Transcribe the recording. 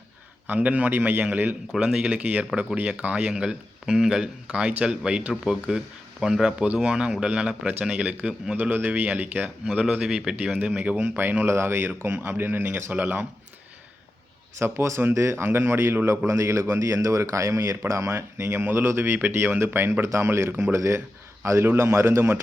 அங்கன்வாடி மையங்களில் குழந்தைகளுக்கு ஏற்படக்கூடிய காயங்கள், புண்கள், காய்ச்சல், வயிற்றுப்போக்கு போன்ற பொதுவான உடல்நல பிரச்சனைகளுக்கு முதலுதவி அளிக்க முதலுதவி பெட்டி வந்து மிகவும் பயனுள்ளதாக இருக்கும் அப்படின்னு நீங்கள் சொல்லலாம். சப்போஸ் வந்து அங்கன்வாடியில் உள்ள குழந்தைகளுக்கு வந்து எந்த ஒரு காயமும் ஏற்படாமல் நீங்கள் முதலுதவி பெட்டியை வந்து பயன்படுத்தாமல் இருக்கும் பொழுது அதில் உள்ள மருந்து மற்றும்.